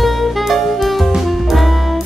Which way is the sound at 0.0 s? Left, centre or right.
Centre.